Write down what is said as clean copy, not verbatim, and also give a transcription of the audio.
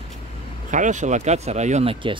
Хорошая локация района Кест.